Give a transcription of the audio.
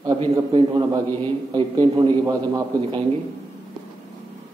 अभी इनका पेंट होना बाकी है। अभी पेंट होने के बाद हम आपको दिखाएंगे।